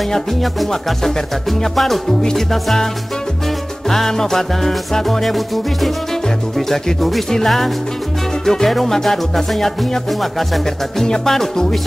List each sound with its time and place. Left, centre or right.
1.6 s music: centre
3.9 s music: centre
11.2 s music: centre